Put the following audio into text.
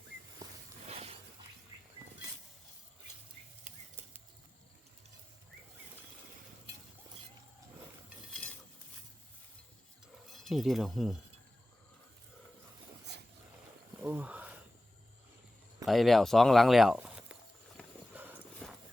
นี่เด้ละฮู โอ้ ไปแล้ว สองหลังแล้ว